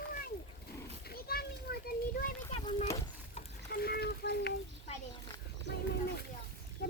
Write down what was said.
นี่ก็มีงูตัวนี้ด้วยไปจับมันไหม ทำมาคนเลย ไปเดี๋ยว ไม่ไม่ไม่